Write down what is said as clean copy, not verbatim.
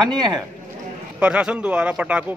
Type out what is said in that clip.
है। प्रशासन द्वारा पटाखों।